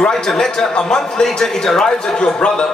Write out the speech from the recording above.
Write a letter, a month later it arrives at your brother.